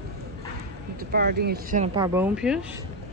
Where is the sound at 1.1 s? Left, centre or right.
Right; by 2.5 s centre.